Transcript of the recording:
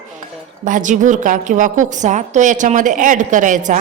भाजी भुरका किंवा कुकसा तो याच्यामध्ये ॲड करायचा.